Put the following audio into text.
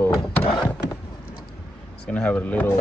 It's gonna have a little